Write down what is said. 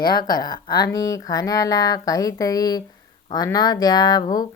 दया करा आणि खाण्याला काहीतरी अन्न द्या. भूक.